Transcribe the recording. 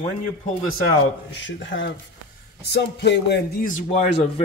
When you pull this out, it should have some plateway, and these wires are